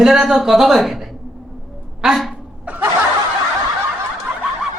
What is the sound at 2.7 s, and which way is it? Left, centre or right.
Snicker, right.